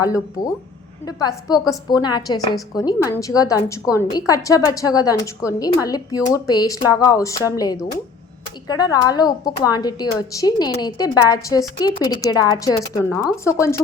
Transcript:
ఉప్పు అండ్ పసుపు ఒక స్పూన్ యాడ్ చేసేసుకొని మంచిగా దంచుకోండి. కచ్చబచ్చగా దంచుకోండి, మళ్ళీ ప్యూర్ పేస్ట్ లాగా అవసరం లేదు. ఇక్కడ రాళ్ళ ఉప్పు క్వాంటిటీ వచ్చి నేనైతే బ్యాచెస్కి పిడికెడు యాడ్ చేస్తున్నా. సో కొంచెం.